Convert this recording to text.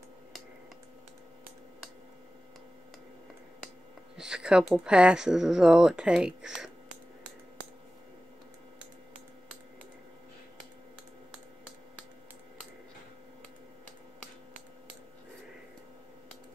Just a couple passes is all it takes.